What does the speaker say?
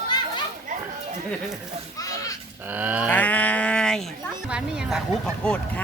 ไป สาคูข้าวโพดค่